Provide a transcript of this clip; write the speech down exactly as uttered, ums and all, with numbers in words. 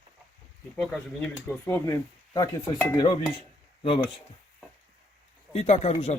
I pokaż, żeby nie być gołosłownym. Takie coś sobie robisz. Zobacz. I taka róża.